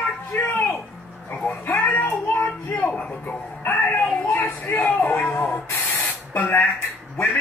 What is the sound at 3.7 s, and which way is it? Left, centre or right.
Music, left.